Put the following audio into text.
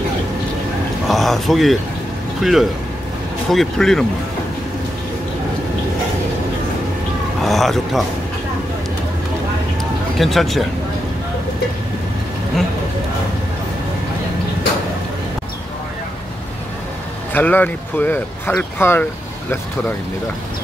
아, 속이 풀려요. 속이 풀리는 맛. 아, 좋다. 괜찮지? 응? 잘라니프의 88 레스토랑입니다.